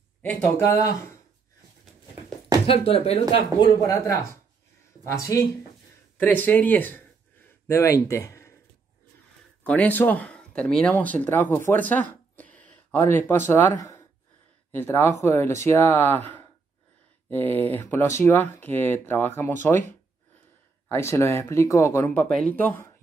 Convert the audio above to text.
Estocada, salto la pelota, vuelvo para atrás. Así, 3 series de 20. Con eso terminamos el trabajo de fuerza. Ahora les paso a dar el trabajo de velocidad explosiva que trabajamos hoy. Ahí se los explico con un papelito.